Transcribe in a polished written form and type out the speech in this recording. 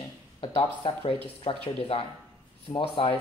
Adopt separate structure design, small size.